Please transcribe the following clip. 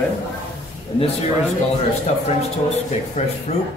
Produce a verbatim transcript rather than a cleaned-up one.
And this here is called our stuffed French toast. Take fresh fruit.